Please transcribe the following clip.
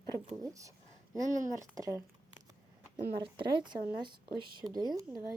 Прибулець на номер 3. Номер 3 — це у нас ось сюди. Давайте.